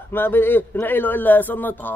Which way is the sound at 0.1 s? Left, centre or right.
Left.